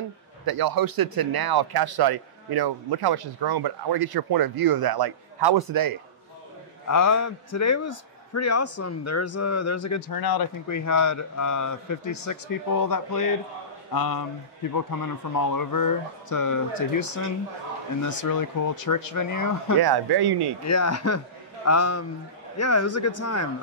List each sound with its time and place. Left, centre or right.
0.5 s speech: right
6.9 s a man's voice: left
19.8 s speech: right
20.6 s speech: left